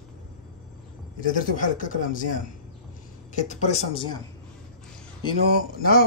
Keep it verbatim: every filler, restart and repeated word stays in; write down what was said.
الا درتو بحال هكاك راه مزيان، كيتبريسا مزيان. You know now.